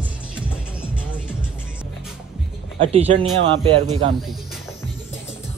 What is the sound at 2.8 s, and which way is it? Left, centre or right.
Speech, centre.